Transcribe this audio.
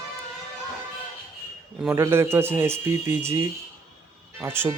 মডেলটা দেখতে পাচ্ছেন SPPG 802।